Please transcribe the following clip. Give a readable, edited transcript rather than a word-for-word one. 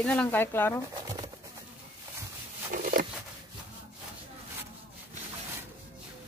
Na lang kay klaro.